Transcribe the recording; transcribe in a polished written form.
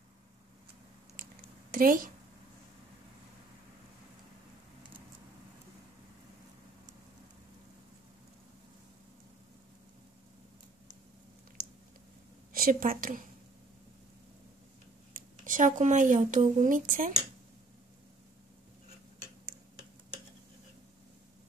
3 și 4. Și acum iau două gumițe.